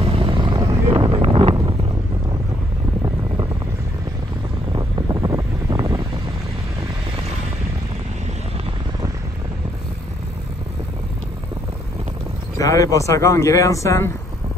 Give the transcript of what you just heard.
Det här är Basargan-gränsen.